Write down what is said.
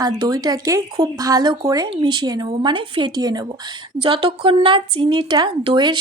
আর দইটাকে খুব ভালো করে মিশিয়ে নেবো, মানে ফেটিয়ে নেব, যতক্ষণ না চিনিটা দইয়ের।